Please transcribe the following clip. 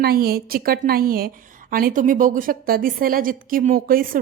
नाही आहे, चिकट नाही आहे आणि तुम्ही बघू शकता दिसायला जितकी मोकळी.